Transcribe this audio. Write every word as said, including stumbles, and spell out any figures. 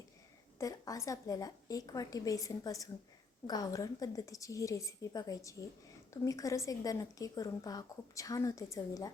तर आज आपल्याला एक वाटी बेसनपासून गावरान पद्धतीची ही रेसिपी बघायची आहे. तुम्ही खरंच एकदा नक्की करून पहा, खूप छान होते चवीला.